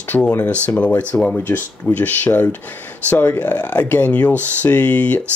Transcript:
Drawn in a similar way to the one we just showed. So again, you'll see